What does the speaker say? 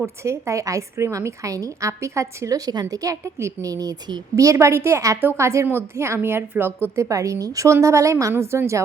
করছে, তাই আইসক্রিম আমি খাইনি, আপি খাচ্ছিল, সেখান থেকে একটা ক্লিপ নিয়ে নিয়েছি। বিয়ের বাড়িতে এত কাজের মধ্যে আমি আর ভ্লগ করতে পারিনি। সন্ধ্যাবেলায় মানুষজন যাওয়া।